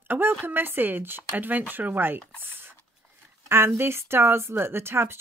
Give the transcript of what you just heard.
A welcome message, adventure awaits. And this does, look, the tabs